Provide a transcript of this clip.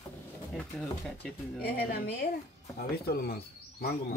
Este es el cachete de Que se la mira. ¿Ha visto lo más? Mango,